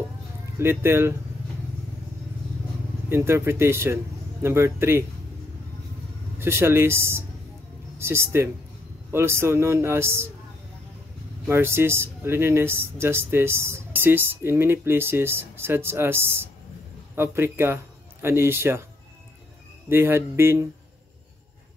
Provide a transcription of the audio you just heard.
Little interpretation. Number 3, socialist system, also known as Marxist-Leninist justice, exists in many places such as Africa and Asia. They had been